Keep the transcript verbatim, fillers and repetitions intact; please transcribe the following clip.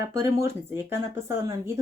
Переможниця, яка написала нам відгук.